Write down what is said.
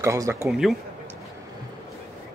Carros da Comil.